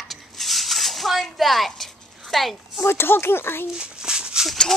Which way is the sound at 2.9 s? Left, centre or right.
Left.